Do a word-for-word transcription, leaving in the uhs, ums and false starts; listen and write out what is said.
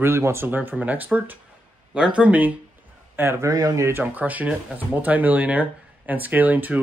Really wants to learn from an expert, learn from me. At a very young age, I'm crushing it as a multimillionaire and scaling to